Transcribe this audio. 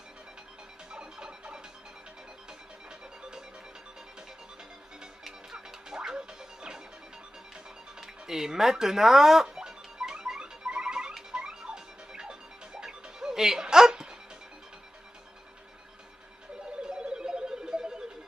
Et maintenant... Et hop!